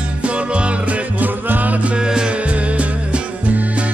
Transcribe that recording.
Solo al recordarte.